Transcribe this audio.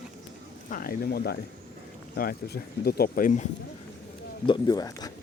А, йдемо далі. Давайте вже дотопаємо до бювета.